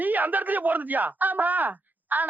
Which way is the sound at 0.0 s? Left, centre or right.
Right.